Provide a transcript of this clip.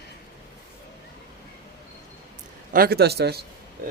Arkadaşlar.